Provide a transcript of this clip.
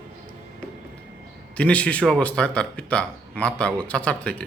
তিনি শিশু অবস্থায় তার পিতা, মাতা ও চাচার থেকে।